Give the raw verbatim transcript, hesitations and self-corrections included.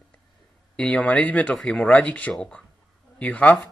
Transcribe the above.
In your management of hemorrhagic shock, you have